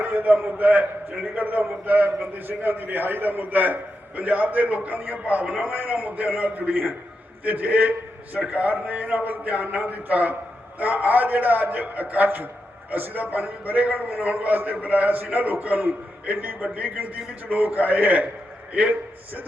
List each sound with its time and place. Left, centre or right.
0.0 s a man's voice: right